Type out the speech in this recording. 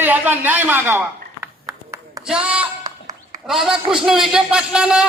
याचा न्याय मागावा. ज्या राधाकृष्ण विखे पाटलानं.